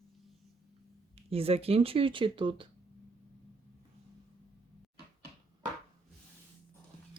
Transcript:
І закінчуючи тут.